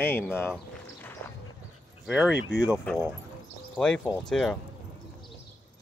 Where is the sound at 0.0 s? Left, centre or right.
Centre.